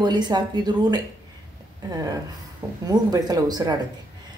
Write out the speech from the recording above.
ಒಲಿ ಸಾಕಿದ್ರೂ ಮೂಗು ಬೇಕಲ್ಲ ಉಸಿರಾಡೋಕ್ಕೆ.